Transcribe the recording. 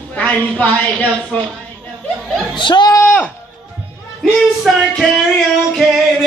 And by the phone. Sure. New Star Karaoke.